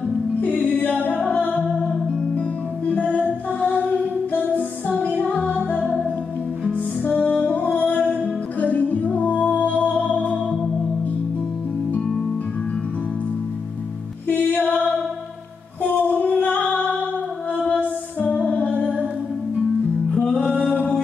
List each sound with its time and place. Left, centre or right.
0.5 s music: left
2.9 s music: left
4.8 s music: left
6.7 s music: left
8.0 s music: right
8.5 s music: left
14.2 s music: left
16.0 s music: left
20.1 s music: left